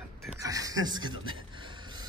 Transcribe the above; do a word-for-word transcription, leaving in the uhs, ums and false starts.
って感じですけどね。